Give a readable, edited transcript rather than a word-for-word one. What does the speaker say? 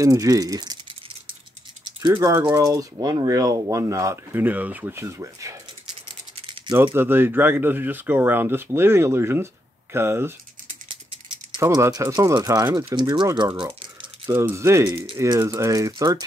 And G. Two gargoyles, one real, one not. Who knows which is which. Note that the dragon doesn't just go around disbelieving illusions, because some of the time it's going to be a real gargoyle. So Z is a 13.